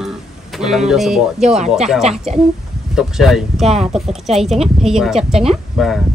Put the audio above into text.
ព្រលឹមយកសបក យកអាចាស់ចាស់ចេញ ទុកខ្ចី ចាទុកទៅខ្ចីអញ្ចឹងហើយយើងចិត្តអញ្ចឹងណា បាទ។